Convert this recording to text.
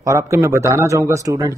और आपको मैं बताना चाहूंगा स्टूडेंट,